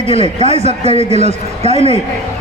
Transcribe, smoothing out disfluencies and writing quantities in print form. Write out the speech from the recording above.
केले, काय सत्कार्य केलंस? काय नाही.